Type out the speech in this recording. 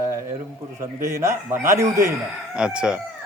এরকম পুরুষ আমি দেখি না বা নারীও দেখি না। আচ্ছা।